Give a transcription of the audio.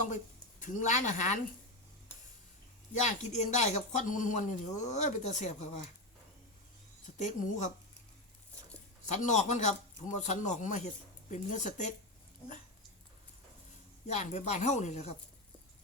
ต้องไปถึงร้านอาหาร ย่างกินเองได้ครับควันหวนๆอยู่นี่โอ้ยเป็นตาแสบครับว่า สเต็กหมูครับ สันนอกมันครับ ผมเอาสันนอกมาเห็ดเป็นเนื้อสเต็ก ย่างไปบ้านเฮ้านี่แหละครับ